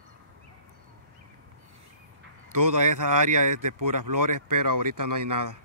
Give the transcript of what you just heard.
Toda esa área es de puras flores, pero ahorita no hay nada.